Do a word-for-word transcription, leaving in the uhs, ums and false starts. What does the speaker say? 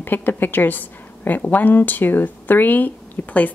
Pick the pictures, right? One, two, three. You place